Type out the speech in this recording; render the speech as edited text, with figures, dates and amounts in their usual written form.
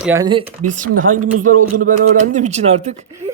Yani biz şimdi hangi muzlar olduğunu ben öğrendiğim için artık.